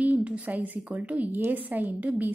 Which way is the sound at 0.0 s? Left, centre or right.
Centre.